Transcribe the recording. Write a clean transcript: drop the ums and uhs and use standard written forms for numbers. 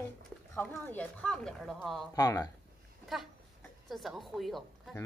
好像也胖点了哈。胖了。看，这整灰头。看。